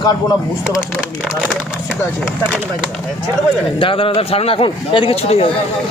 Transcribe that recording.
কাটবো না, বুঝতে পারছো না তুমি, অসুবিধা আছে। দাঁড়া দাঁড়া দাঁড়া, ছাড়ুন এখন, এদিকে ছুটে যাবে।